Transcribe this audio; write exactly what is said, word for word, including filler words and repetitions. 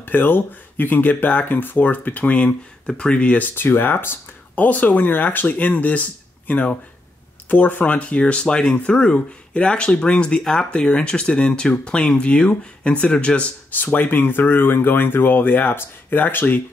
Pill, you can get back and forth between the previous two apps. Also, when you're actually in this, you know, forefront here sliding through, it actually brings the app that you're interested in to plain view instead of just swiping through and going through all the apps. It actually